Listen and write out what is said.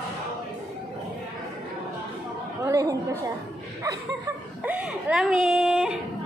Hulihin ko siya. Lami!